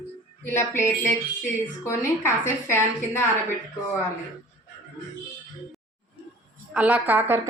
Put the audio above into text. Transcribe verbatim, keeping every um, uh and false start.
ఇలా ప్లేట్లోకి తీసుకొని కాసేపు ఫ్యాన్ కింద ఆరబెట్టుకోవాలి. అలా కాకరకాయ.